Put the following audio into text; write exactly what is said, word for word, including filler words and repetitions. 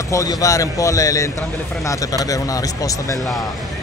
Coadiuvare un po' le, le, entrambe le frenate per avere una risposta bella.